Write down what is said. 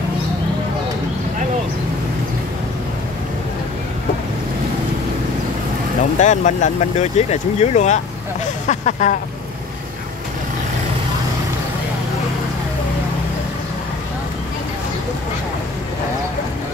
Đụng tới anh Minh là anh Minh đưa chiếc này xuống dưới luôn á.